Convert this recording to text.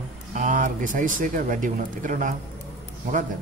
R ගේ size එක වැඩි වුණොත් එකට වඩා මොකද්ද?